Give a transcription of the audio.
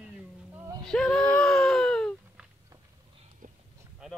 Shut up!